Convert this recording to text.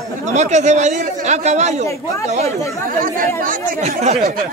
Nomás que se va a ir a caballo. A caballo.